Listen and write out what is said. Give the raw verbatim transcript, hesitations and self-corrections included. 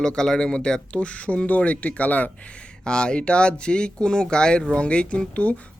কালারের মধ্যে এত সুন্দর একটি কালার, এটা যেই কোনো গায়ের রঙেই কিন্তু।